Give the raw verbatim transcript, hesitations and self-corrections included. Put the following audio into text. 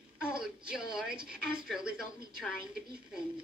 Oh, George, Astro was only trying to be friendly.